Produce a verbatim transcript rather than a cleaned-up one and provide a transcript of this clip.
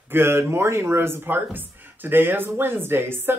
Good morning, Rosa Parks. Today is Wednesday, September.